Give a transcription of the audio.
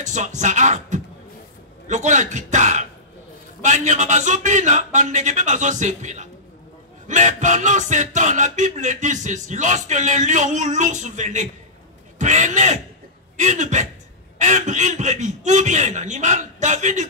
Sa harpe lokola guitare, banyama bazobina, bandeke mpe bazosepela. Mais pendant ce temps, la Bible dit ceci: lorsque le lion ou l'ours venait, prenait une bête, une brebis ou bien un animal, David.